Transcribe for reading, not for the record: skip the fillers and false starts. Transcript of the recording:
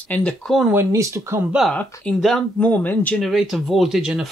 And the cone, when it needs to come back, in that moment generate a voltage and a